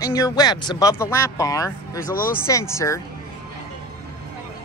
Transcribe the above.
And your webs above the lap bar, there's a little sensor.